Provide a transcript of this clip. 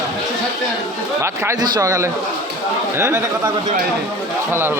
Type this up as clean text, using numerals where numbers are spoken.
ভাত খাইছিস সকালে? হ্যাঁ, কথা করতে পারিনি। শালার।